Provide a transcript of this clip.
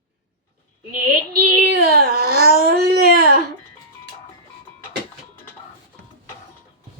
Ne diyor?